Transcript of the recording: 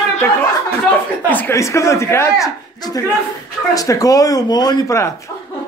Искам да ти кажа, че такова и умола ни правят.